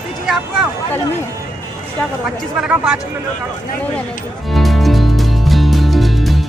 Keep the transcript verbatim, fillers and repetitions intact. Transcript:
चाहिए आपको? कल में क्या करोगे? पच्चीस वाला का पाँच किलो लो। नहीं, नहीं, नहीं।